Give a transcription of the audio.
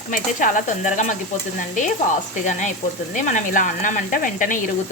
అయితే చాలా తొందరగా మగ్గిపోతుందండి, ఫాస్ట్గానే అయిపోతుంది. మనం ఇలా అన్నామంటే వెంటనే ఇరుగుతుంది.